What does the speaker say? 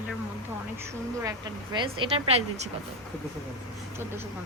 এর মধ্যে অনেক সুন্দর একটা ড্রেস। এটার প্রাইস দিচ্ছি কত? 1450। 1450।